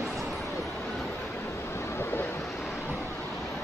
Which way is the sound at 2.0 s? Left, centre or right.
Left.